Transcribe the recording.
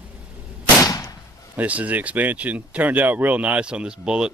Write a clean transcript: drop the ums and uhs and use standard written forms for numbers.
This is the expansion. Turned out real nice on this bullet.